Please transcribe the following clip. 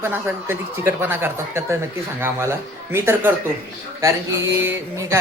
पण असं कधी चिकटपणा करतात का, तर नक्की सांगा आम्हाला. मी तर करतो, कारण की मी काय.